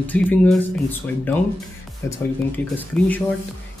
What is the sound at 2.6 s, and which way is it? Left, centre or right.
Speech, centre.